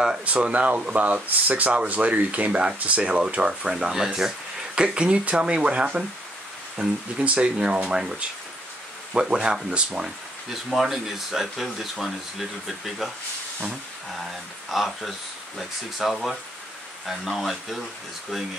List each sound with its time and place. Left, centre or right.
0.2 s speech: right
7.9 s speech: centre
10.5 s speech: centre
14.1 s speech: centre